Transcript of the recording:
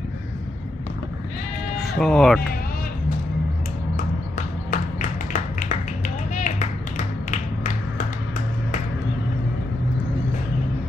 Shot.